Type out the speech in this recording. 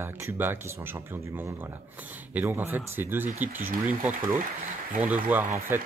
Cuba qui sont champions du monde, voilà. Et donc en fait, ces deux équipes qui jouent l'une contre l'autre vont devoir en fait